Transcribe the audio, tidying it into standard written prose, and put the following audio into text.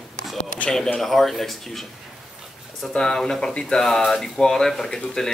So came down to heart and execution. È stata una partita di cuore perché tutte le